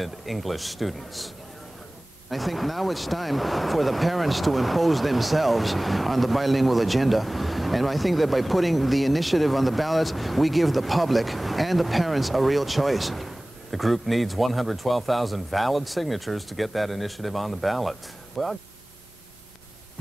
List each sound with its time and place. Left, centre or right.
0.0 s speech: centre